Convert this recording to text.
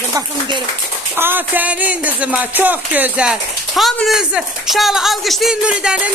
Baxın görün. Afərin qızıma, çox gözəl. Hamınız uşaqlar alqışlayın Nuridəni.